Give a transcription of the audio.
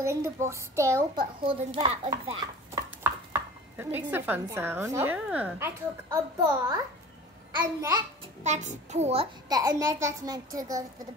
Holding the ball still, but holding that like that. That makes a fun sound, yeah. I took a ball, a net that's poor, a net that's meant to go for the